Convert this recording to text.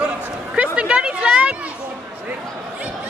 Kristen, get his leg!